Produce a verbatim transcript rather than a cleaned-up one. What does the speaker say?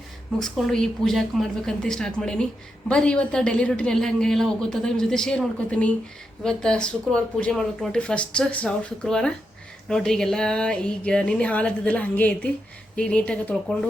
ಮುಗಿಸ್ಕೊಂಡು ಈ ಪೂಜಾಕ್ ಮಾಡ್ಬೇಕಂತ ಸ್ಟಾರ್ಟ್ ಮಾಡೀನಿ. ಬರ್ರಿ, ಇವತ್ತು ಡೈಲಿ ರುಟೀನ್ ಎಲ್ಲ ಹಂಗೆ ಎಲ್ಲ ಹೋಗೋತದ, ನಿಮ್ಮ ಜೊತೆ ಶೇರ್ ಮಾಡ್ಕೋತೀನಿ. ಇವತ್ತು ಶುಕ್ರವಾರ ಪೂಜೆ ಮಾಡ್ಬೇಕು ನೋಡ್ರಿ. ಫಸ್ಟ್ ಶ್ರಾವಣ ಶುಕ್ರವಾರ ನೋಡ್ರಿ. ಈಗೆಲ್ಲ ಈಗ ನಿನ್ನೆ ಹಾಲದ್ದೆಲ್ಲ ಹಾಗೆ ಐತಿ. ಈಗ ನೀಟಾಗಿ ತೊಳ್ಕೊಂಡು.